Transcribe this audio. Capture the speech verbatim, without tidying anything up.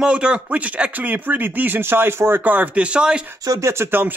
Motor, which is actually a pretty decent size for a car of this size, so that's a thumbs